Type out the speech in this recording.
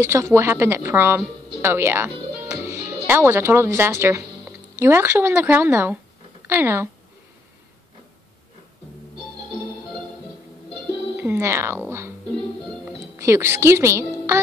Based off what happened at prom. Oh yeah. That was a total disaster. You actually won the crown though. I know. Now, if you excuse me, I